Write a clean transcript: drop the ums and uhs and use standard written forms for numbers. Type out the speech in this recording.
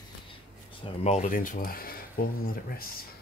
So mold it into a ball and let it rest.